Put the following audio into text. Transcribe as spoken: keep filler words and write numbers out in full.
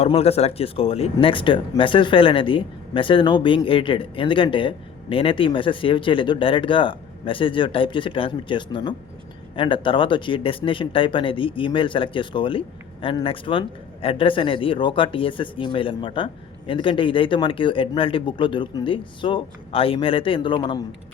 నార్మల్గా సెలెక్ట్ చేసుకోవాలి. Next message file అనేది message now being edited, ఎందుకంటే నేనైతే ఈ మెసేజ్ సేవ్ చేయలేదు, డైరెక్ట్గా మెసేజ్ టైప్ చేసి ట్రాన్స్మిట్ చేస్తున్నాను. అండ్ తర్వాత వచ్చి డెస్టినేషన్ టైప్ అనేది ఈమెయిల్ సెలెక్ట్ చేసుకోవాలి. And next one address అనేది రోకా టీఎస్ఎస్ ఈమెయిల్ అనమాట, ఎందుకంటే ఇదైతే మనకి అడ్మిరాల్టీ బుక్లో దొరుకుతుంది. సో ఆ ఈమెయిల్ అయితే ఇందులో మనం.